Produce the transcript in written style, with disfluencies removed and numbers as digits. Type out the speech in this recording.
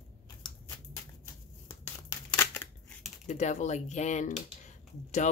The Devil again.